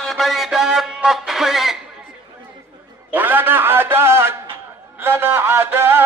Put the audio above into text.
الميدان مطفي، ولنا عادات، لنا عادات.